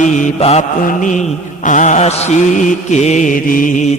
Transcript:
আপনি আশিকেরি।